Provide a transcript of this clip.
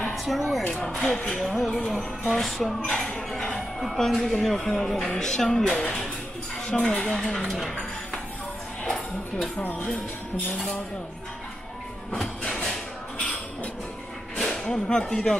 椒哎，很特别啊，还有这个花生，一般这个没有看到这种香油，香油在后面，很可怕，这很难捞到。我很怕滴到。